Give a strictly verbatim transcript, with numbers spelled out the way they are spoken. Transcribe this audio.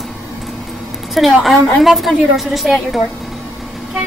So now, um, I'm about to come to your door, so just stay at your door. Okay.